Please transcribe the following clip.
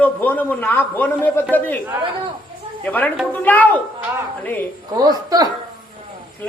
బోనము నా బోనమే పెద్దది, ఎవరనుకుంటున్నావు అని కోస్తా.